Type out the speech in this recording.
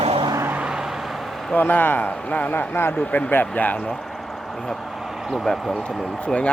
ก็น่าดูเป็นแบบอย่างเนาะ นะครับรูปแบบของถนนสวยงาม